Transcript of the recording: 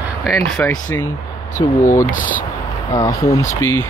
And facing towards Hornsby.